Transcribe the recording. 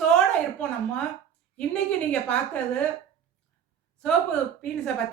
இருப்போம் நம்ம. இன்றைக்கி நீங்கள் பார்த்தது சிவப்பு பீன்ஸை பற்றி.